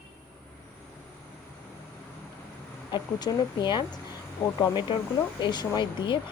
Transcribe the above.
আর কুচনো পেঁয়াজ ও টমেটোগুলো এই সময় দিয়ে।